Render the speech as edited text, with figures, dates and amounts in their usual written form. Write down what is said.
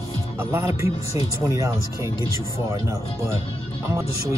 A lot of people say $20 can't get you far enough, but I'm about to show you.